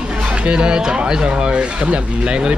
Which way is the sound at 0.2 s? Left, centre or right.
Right.